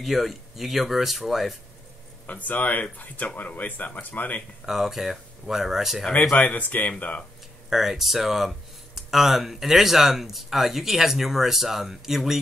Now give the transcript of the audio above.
Yu-Gi-Oh! Bros for life. I'm sorry, I don't want to waste that much money. Oh, okay. Whatever. I see how. I may buy this game though. All right. So and there's Yugi has numerous illegal.